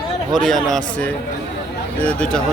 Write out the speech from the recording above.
হরিয়ানা আছে, এই দুইটা।